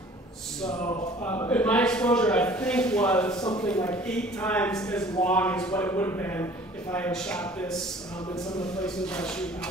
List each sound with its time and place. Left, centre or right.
0.6 s a sound: centre
3.6 s a man's voice: centre
8.7 s a man's voice: centre